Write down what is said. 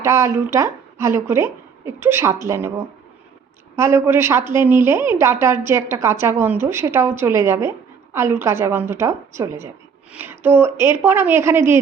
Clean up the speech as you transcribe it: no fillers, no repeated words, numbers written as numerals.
আলুটা ভালো করে একটু সাঁতলে নেব। ভালো করে সাঁতলে নিলে ডাঁটার যে একটা কাঁচা গন্ধ সেটাও চলে যাবে, আলুর কাঁচা গন্ধটাও চলে যাবে। তো এরপর আমি এখানে দিয়ে